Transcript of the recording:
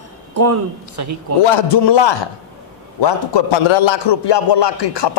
कौन सही कौन? वह जुमला है। वह तो कोई 15 लाख रुपया बोला कि खाता।